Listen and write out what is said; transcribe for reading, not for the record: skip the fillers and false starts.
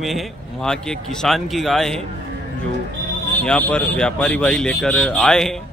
में है, वहाँ के किसान की गाय है जो यहाँ पर व्यापारी भाई लेकर आए हैं।